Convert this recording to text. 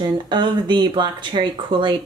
Of the black cherry Kool-Aid.